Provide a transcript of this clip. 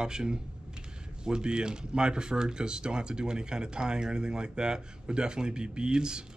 Option would be, and my preferred, because don't have to do any kind of tying or anything like that, would definitely be beads.